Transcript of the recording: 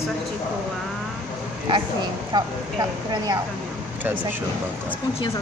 Articular. Aqui, cranial. Cadê? Deixa eu botar. As pontinhas.